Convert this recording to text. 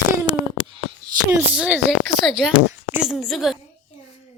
Şimdi size kısaca yüzümüzü göstereyim.